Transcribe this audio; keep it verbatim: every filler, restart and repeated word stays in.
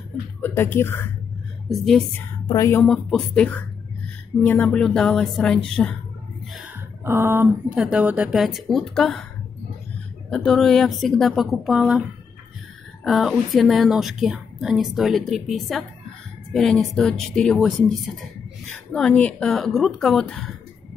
Вот таких здесь проемов пустых не наблюдалось раньше. А, это вот опять утка, которую я всегда покупала. А, утиные ножки. Они стоили три пятьдесят, теперь они стоят четыре восемьдесят. Но они, э, грудка вот.